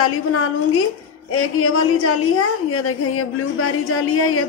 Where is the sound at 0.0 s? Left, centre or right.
Left.